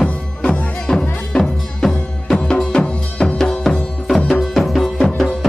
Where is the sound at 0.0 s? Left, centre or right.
Left.